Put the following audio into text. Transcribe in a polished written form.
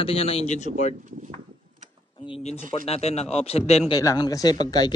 Natin yan ng engine support. Ang engine support natin naka-offset din. Kailangan kasi pagka